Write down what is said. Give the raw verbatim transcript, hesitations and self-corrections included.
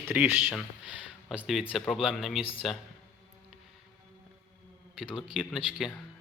Тріщин. Ось дивіться, проблемне місце підлокітнички.